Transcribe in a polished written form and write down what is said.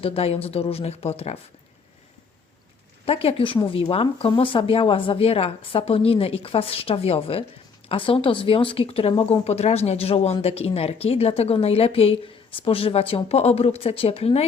Dodając do różnych potraw. Tak jak już mówiłam, komosa biała zawiera saponiny i kwas szczawiowy, a są to związki, które mogą podrażniać żołądek i nerki, dlatego najlepiej spożywać ją po obróbce cieplnej.